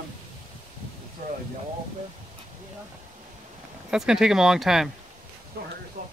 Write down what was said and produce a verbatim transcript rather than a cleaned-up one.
It's sort of like yellow up there. Yeah. That's gonna take him a long time. Don't hurt yourself.